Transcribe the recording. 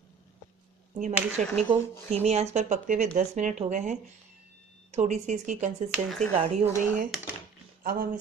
ये हमारी चटनी को धीमी आंच पर पकते हुए 10 मिनट हो गए हैं। थोड़ी सी इसकी कंसिस्टेंसी गाढ़ी हो गई है। अब हम